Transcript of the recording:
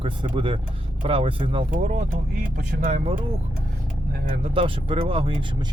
Це буде правий сигнал повороту, і починаємо рух, надавши перевагу іншим.